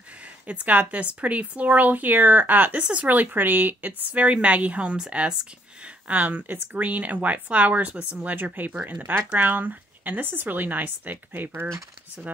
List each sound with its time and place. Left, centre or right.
0.2 s speech: right
4.2 s a woman's voice: right